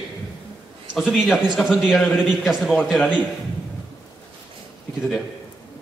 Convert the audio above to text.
Och så vill jag att ni ska fundera över det viktigaste valet i era liv. Vilket är det?